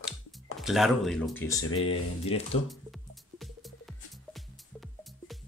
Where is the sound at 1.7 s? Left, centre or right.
Left.